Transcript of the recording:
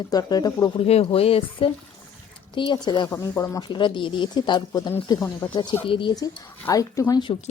তরকারিটা পুরোপুরি হয়ে এসছে, ঠিক আছে। দেখো আমি গরম মশলাটা দিয়ে দিয়েছি, তার উপর আমি একটু ধনে পাতা ছিটিয়ে দিয়েছি, আর একটুখানি শুকিয়ে।